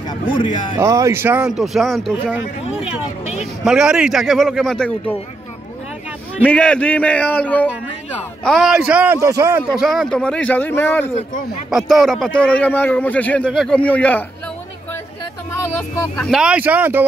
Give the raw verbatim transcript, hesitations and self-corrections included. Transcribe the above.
Ay, santo, santo, santo. Margarita, ¿qué fue lo que más te gustó? Miguel, dime algo. Ay, santo, santo, santo. Marisa, dime algo. Pastora, pastora, dígame algo, ¿cómo se siente? ¿Qué comió ya? Lo único es que he tomado dos cocas. Ay, santo.